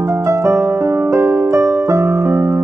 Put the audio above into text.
(no speech)